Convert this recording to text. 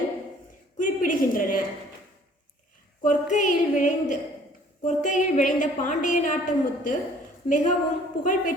குறிப்பிடுகின்றன. கொற்கையில் விளைந்த பாண்டிய நாட்டு முத்து மிகவும் புகழ்.